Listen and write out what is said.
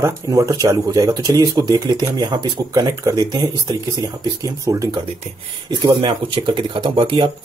Inverter चालू हो जाएगा। तो चलिए इसको देख लेते हैं। हम यहाँ पे इसको कनेक्ट कर देते हैं इस तरीके से, यहाँ पे इसकी हम सोल्डरिंग कर देते हैं। इसके बाद मैं आपको चेक करके दिखाता हूँ। बाकी आप